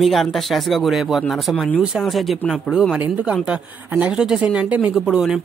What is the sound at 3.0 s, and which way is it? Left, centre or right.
Speech, centre.